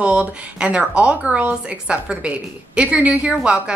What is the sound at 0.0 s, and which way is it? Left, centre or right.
A woman's voice, centre.